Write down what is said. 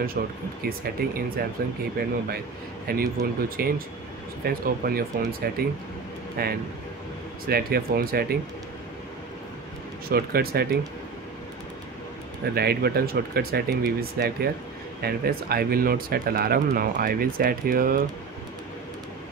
Shortcut key setting in Samsung keypad mobile and you want to change. So friends, open your phone setting and select your phone setting, shortcut setting, right button shortcut setting we will select here. And friends, I will not set alarm. Now I will set here.